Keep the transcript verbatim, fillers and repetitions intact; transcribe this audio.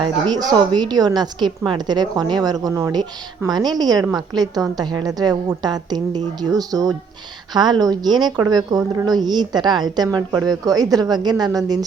ಇದ್ದೀವಿ. ಸೊ ವಿಡಿಯೋನ ಸ್ಕಿಪ್ ಮಾಡ್ದಿರೆ ಕೊನೆವರೆಗೂ ನೋಡಿ. ಮನೇಲಿ ಎರಡು ಮಕ್ಕಳಿತ್ತು ಅಂತ ಹೇಳಿದ್ರೆ ಊಟ, ತಿಂಡಿ, ಜ್ಯೂಸು, ಹಾಲು ಏನೇ ಕೊಡಬೇಕು ಅಂದ್ರೂ ಈ ಥರ ಅಳತೆ ಮಾಡಿಕೊಡ್ಬೇಕು. ಇದ್ರ ಬಗ್ಗೆ ನಾನೊಂದು.